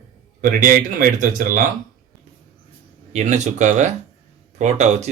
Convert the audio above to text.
இப்போ ரெடி ஆகிட்டு நம்ம எடுத்து வச்சிடலாம். எண்ணெய் சுக்காவை புரோட்டா வச்சு.